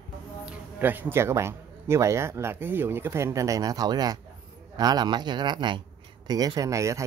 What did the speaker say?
Rồi, xin chào các bạn. Như vậy á, là cái ví dụ như cái fan trên đây nó thổi ra, đó là mát cho cái rác này. Thì cái fan này thay.